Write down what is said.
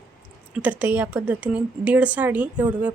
तर ते या पद्धतीने 1.5 साडी एवढं.